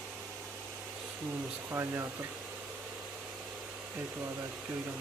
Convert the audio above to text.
Суымыз қайнап жатыр. Эту вода.